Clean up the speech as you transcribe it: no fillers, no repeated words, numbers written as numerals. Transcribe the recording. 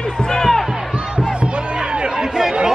You can't.